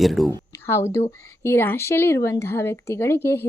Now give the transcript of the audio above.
2. ಹೌದು, ಈ ರಾಶಿಯಲ್ಲಿ ಇರುವಂತಹ ವ್ಯಕ್ತಿಗಳಿಗೆ.